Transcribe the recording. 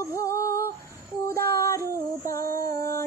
উদার।